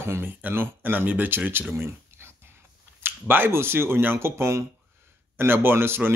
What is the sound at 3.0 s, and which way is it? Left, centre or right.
Speech, right.